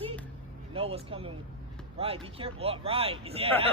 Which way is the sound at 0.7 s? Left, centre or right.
Centre.